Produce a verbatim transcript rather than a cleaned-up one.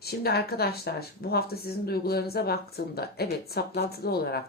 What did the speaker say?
Şimdi arkadaşlar, bu hafta sizin duygularınıza baktığımda evet, saplantılı olarak